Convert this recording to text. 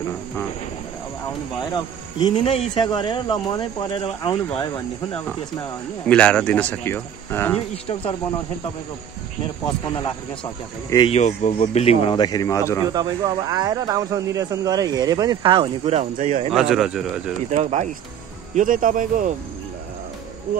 अब आउनु भएर लिने नै इच्छा गरेर ल मनै परेर आउनु भयो भनेदेखि अब त्यसमा मिलाएर दिन सकियो। अनि यो स्ट्रक्चर बनाउँदाखेरि तपाईँको मेरो 55 लाख रुपियाँ सकिएको छ। ए यो बिल्डिङ बनाउँदाखेरिमा? हजुर। यो तपाईँको अब आएर राम्रोसँग निरीक्षण गरेर हेरे पनि थाहा हुने कुरा हुन्छ यो, होइन? हजुर हजुर हजुर। भित्रको भाग यो चाहिँ तपाईँको।